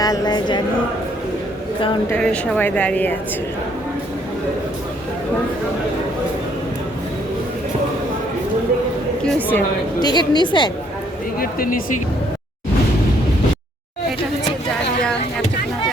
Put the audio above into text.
আল্লাহ জানি। কাউন্টারে সবাই দাঁড়িয়ে আছে। কি হয়েছে? টিকিট নিছে? টিকিট তো নিছি। এটা হচ্ছে জারিয়া।